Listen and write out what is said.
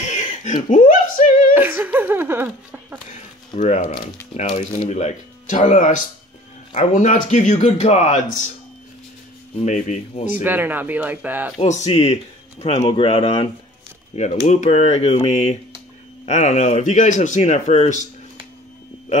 Whoopsies! Groudon. Now he's going to be like, Tyler, I will not give you good cards. Maybe. We'll see. You better not be like that. We'll see. Primal Groudon. We got a Wooper, a Goomy. I don't know. If you guys have seen our first